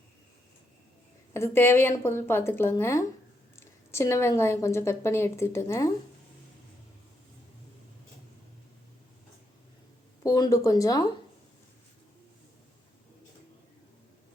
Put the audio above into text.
அதுக்கு தேவையான பொருள் பார்த்துக்கலாங்க. சின்ன வெங்காயம் கொஞ்சம் கட் பண்ணி எடுத்துக்கிட்டுங்க. பூண்டு கொஞ்சம்,